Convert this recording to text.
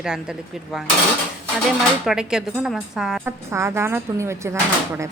அந்த லிக்விட் வாங்கி அதே மாதிரி துடைக்கிறதுக்கும் நம்ம சாதாரண துணி வச்சு தான் நான் துடைப்பேன்.